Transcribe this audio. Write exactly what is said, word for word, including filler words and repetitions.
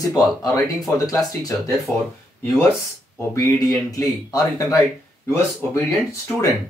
Principal or writing for the class teacher. Therefore, yours obediently, or you can write yours obedient student.